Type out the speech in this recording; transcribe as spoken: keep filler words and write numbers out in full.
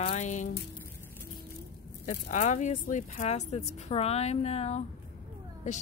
Dying. It's obviously past its prime now.